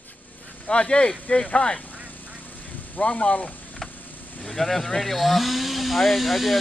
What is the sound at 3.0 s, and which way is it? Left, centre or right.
Speech, left.